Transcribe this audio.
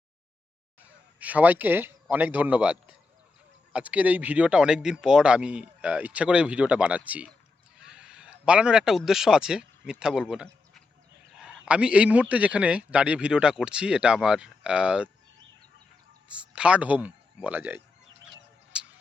সবাইকে অনেক ধন্যবাদ। আজকের এই ভিডিওটা অনেক দিন পর আমি ইচ্ছা করে এই ভিডিওটা বানাচ্ছি। বানানোর একটা উদ্দেশ্য আছে, মিথ্যা বলবো না। আমি এই মুহূর্তে যেখানে দাঁড়িয়ে ভিডিওটা করছি এটা আমার থার্ড হোম বলা যায়।